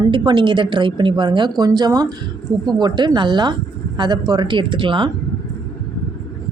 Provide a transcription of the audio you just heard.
கண்டிப்பாக நீங்கள் இதை ட்ரை பண்ணி பாருங்கள். கொஞ்சமாக உப்பு போட்டு நல்லா அதை புரட்டி எடுத்துக்கலாம்.